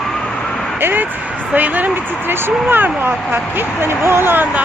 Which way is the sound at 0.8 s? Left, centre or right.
Right.